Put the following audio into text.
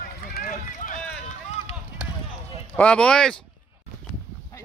Come on, boys.